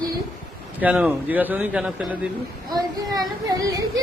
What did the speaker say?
কেন জিজ্ঞাসা করিনি কেন ফেলে দিল? ওই কেন ফেললি?